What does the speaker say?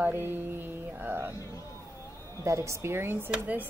That experiences this.